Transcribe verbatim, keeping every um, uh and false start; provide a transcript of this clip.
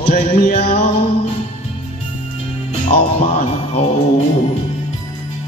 Take me out of my home.